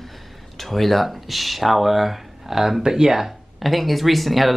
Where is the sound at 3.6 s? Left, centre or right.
Centre.